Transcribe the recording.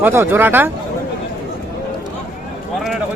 কত জোড়াটা?